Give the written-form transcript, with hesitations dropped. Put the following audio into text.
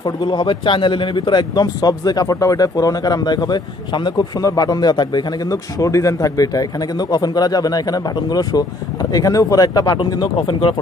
কাপড়গুলো হবে চায়না লিনের ভিতরে একদম সফট যে কাপড়টা, ওইটা পরে অনেক আরামদায়ক হবে। সামনে খুব সুন্দর বাটন দেওয়া থাকবে, এখানে কিন্তু শো ডিজাইন থাকবে। এটা এখানে কিন্তু ওপেন করা যাবে না, এখানে বাটনগুলো শো। আর এখানে উপরে একটা বাটন কিন্তু ওপেন করা।